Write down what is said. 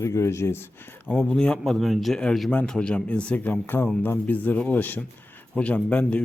Göreceğiz. Ama bunu yapmadan önce Ercüment Hocam Instagram kanalından bizlere ulaşın. Hocam ben de